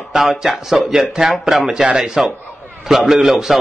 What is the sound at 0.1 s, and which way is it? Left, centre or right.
A man's voice, centre.